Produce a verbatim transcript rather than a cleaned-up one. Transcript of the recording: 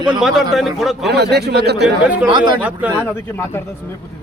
ಬಂದು ಮಾತಾಡ್ತಾ ಇದ್ದೀನಿ, ಕೊಡೋ ಕಾಮನ್ ಸೆನ್ಸ್ ಮಾತಾಡ್ತಾ. ನಾನು ಅದಕ್ಕೆ ಮಾತಾಡ್ತಾ ಸುಮ್ಮನೆ ಕೂತಿದ್ದೆ.